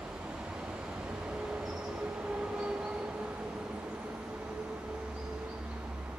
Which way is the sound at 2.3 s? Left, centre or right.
Centre.